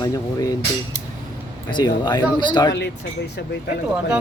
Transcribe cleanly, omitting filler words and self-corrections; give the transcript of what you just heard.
Kanyang kuryente. Kasi yung ayaw mo start. Palit, sabay-sabay talaga.